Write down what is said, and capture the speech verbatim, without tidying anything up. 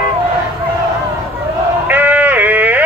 Eh.